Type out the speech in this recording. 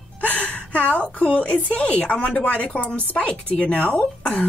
How cool is he? I wonder why they call him Spike, do you know?